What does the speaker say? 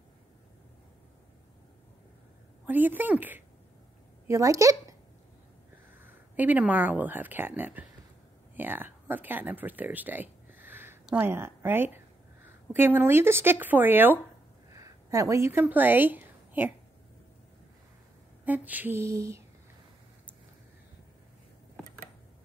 What do you think? You like it? Maybe tomorrow we'll have catnip. Yeah, we'll have catnip for Thursday. Why not, right? Okay, I'm going to leave the stick for you. That way you can play. Here. Menchie.